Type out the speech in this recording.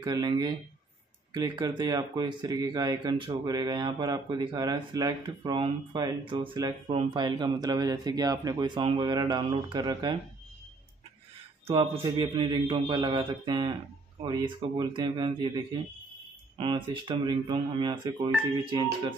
कर लेंगे। क्लिक करते ही आपको इस तरीके का आइकन शो करेगा। यहाँ पर आपको दिखा रहा है select from file. तो select from file का मतलब है जैसे कि आपने कोई सॉन्ग वगैरह डाउनलोड कर रखा है तो आप उसे भी अपनी रिंगटोन पर लगा सकते हैं। और ये इसको बोलते हैं फ्रेंड्स, ये देखिए सिस्टम रिंगटोन, हम यहाँ से कोई सी भी चेंज कर।